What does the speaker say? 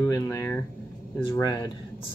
In there is red.